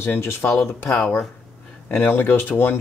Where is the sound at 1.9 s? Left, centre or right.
Left.